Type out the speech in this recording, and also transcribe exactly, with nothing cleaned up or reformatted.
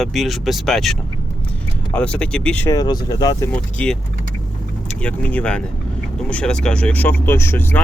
Більш безпечна. Але все-таки більше розглядатиму такі, як мінівени. Тому ще раз кажу, якщо хтось щось знає,